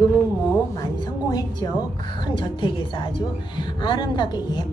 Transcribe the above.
지금은 뭐 많이 성공했죠. 큰 저택에서 아주 아름답게.